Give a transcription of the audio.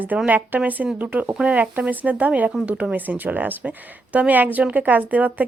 মানে একটা মেশিন দুটো, ওখানে একটা মেশিনের দাম এরকম দুটো মেশিন চলে আসবে। তো আমি একজনকে কাজ দেওয়ার থেকে।